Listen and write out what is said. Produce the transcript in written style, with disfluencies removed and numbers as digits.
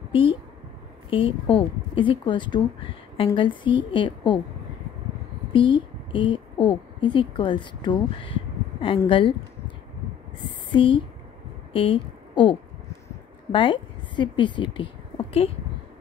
PAO is equals to angle CAO. PAO is equals to angle CAO by CPCT. Okay.